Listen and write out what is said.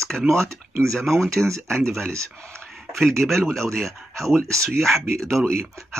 Can نقط in the mountains and valleys، في الجبال والأودية. هقول السياح بيقدروا إيه؟